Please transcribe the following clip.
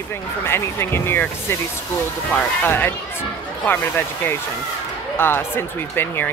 From anything in New York City School Department of Education since we've been here.